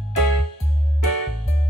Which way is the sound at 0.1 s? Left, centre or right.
Right.